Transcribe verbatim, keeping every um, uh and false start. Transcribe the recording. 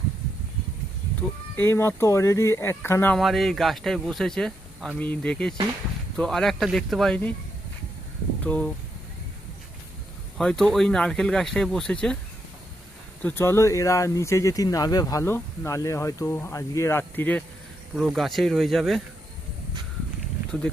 তো এইমাত্র অলরেডি একখানা আমার এই গাছটায় বসেছে, আমি দেখেছি। তো আর একটা দেখতে পাইনি, তো হয়তো ওই নারকেল গাছটায় বসেছে। তো চলো, এরা নিচে যেতে নামে ভালো, নালে হয়তো আজকে রাত্রিরে পুরো গাছেই রয়ে যাবে। তো।